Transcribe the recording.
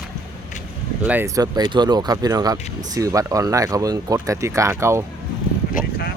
ไล่สดไปทั่วโลกครับพี่น้องครับซื้อบัตรออนไลน์เขาเบิ่งกฎกติกาเก่า สวัสดีครับ